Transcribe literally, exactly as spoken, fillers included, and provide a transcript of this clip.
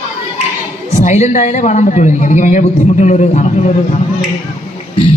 Silent ആയാലേ പാടാൻ പറ്റുള്ളൂ എനിക്ക്. എനിക്ക് ഭയങ്കര ബുദ്ധിമുട്ടുള്ളൊരു ആണ്.